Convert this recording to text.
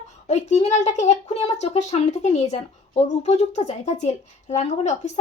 ওই ক্রিমিনালটাকে এক্ষুনি আমার চোখের সামনে থেকে নিয়ে যান, ওর উপযুক্ত জায়গা জেল। রাঙ্গা বলে, অফিসার।